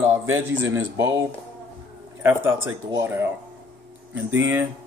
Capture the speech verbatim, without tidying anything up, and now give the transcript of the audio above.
Our veggies in this bowl after I take the water out. And then